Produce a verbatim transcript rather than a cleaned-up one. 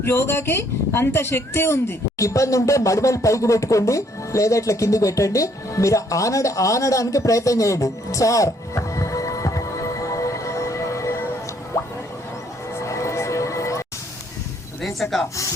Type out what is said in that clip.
యోగాకి అంత శక్తి ఉంది. ఇబ్బంది ఉంటే మడిమలు పైకి పెట్టుకోండి, లేదా ఇట్లా కిందికి పెట్టండి. మీరు ఆనడ ఆనడానికి ప్రయత్నం చేయండి సార్. రేచక.